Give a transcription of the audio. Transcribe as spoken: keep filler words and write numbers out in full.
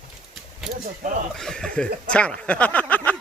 차라.